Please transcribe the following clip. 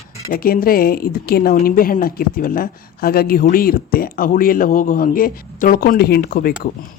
ಯಾಕೆಂದರೆ ಇದಕ್ಕೆ ನಾವು ನಿಂಬೆಹಣ್ಣು ಹಾಕಿರ್ತೀವಲ್ಲ, ಹಾಗಾಗಿ ಹುಳಿ ಇರುತ್ತೆ. ಆ ಹುಳಿಯೆಲ್ಲ ಹೋಗೋ ಹಾಗೆ ತೊಳ್ಕೊಂಡು ಹಿಂಡ್ಕೋಬೇಕು.